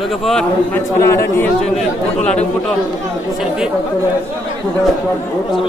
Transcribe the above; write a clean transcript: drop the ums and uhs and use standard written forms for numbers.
लोगोफोर, मानसिफोरा आदा डिएमजों नै फट' लादों, फट' सेल्फि।